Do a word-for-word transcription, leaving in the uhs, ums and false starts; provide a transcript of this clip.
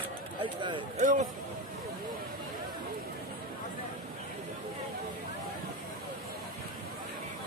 はい、はい。